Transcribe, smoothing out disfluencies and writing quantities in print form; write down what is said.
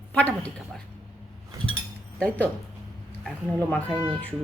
ফাটাফাটি খাবার, তাই তো? এখন হলো মাখাই নিয়ে শুরু।